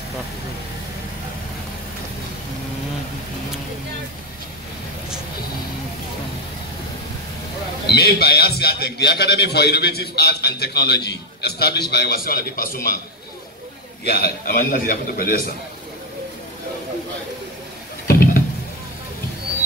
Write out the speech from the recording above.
Made by ASIATech, the Academy for Innovative Art and Technology, established by Wasiu Alabi Pasuma. Yeah, I'm not láti yàtọ̀ pẹ̀lú ẹ̀sán.